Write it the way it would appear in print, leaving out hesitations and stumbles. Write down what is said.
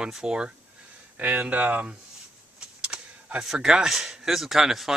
For, and I forgot, this is kind of fun.